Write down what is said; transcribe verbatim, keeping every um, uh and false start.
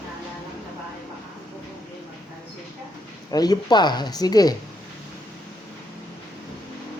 Naalala sa bahay, baka ang bubong eh, magtalsik ka. Ay, yun pa. Sige.